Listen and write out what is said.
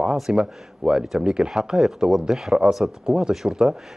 العاصمة. ولتمليك الحقائق توضح رئاسة قوات الشرطة.